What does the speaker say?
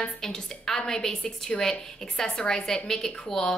And just add my basics to it, accessorize it, make it cool.